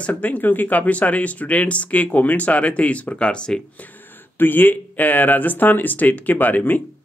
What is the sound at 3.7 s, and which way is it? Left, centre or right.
Speech, left.